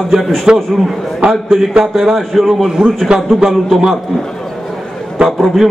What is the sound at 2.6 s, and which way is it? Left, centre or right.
A man's voice, centre.